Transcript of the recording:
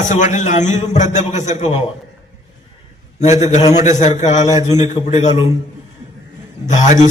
असं वाटेल आम्ही पण प्राध्यापकासारखं व्हावा, नाही तर घळमट्यासारखं आलाय जुने कपडे घालून 10 दिवस.